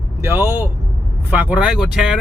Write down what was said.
เดี๋ยว ฝากกดไลค์กดแชร์